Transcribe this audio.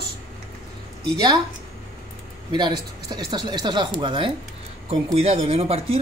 Y ya, mirad esto, esta es la jugada, ¿eh? Con cuidado de no partir.